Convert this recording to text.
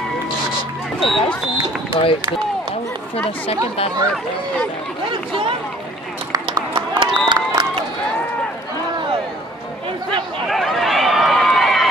Right. For the second that hurt.